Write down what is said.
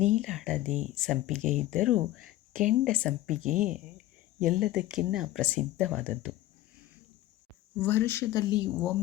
ನೀಲ ಹಳದಿ ಸಂಪಿಗೆ ಇದ್ದರೂ ಕೆಂಡ ಸಂಪಿಗೆಯೇ ಎಲ್ಲದಕ್ಕಿಂತ ಪ್ರಸಿದ್ಧವಾದದ್ದು. ವರುಷದಲ್ಲಿ ಒಮ್ಮೆ.